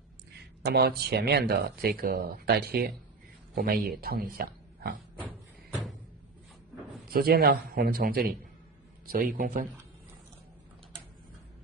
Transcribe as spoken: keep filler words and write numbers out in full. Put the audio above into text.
那么前面的这个带贴，我们也烫一下啊。直接呢，我们从这里折一公分。